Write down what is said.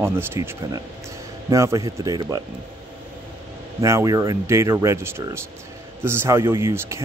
On this teach pendant. Now if I hit the data button, now we are in data registers. This is how you'll use.